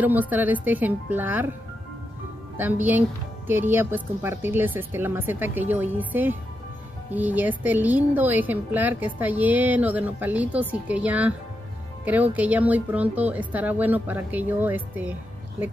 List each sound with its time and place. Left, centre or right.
0.0 s a woman's voice: centre
2.5 s a woman's voice: centre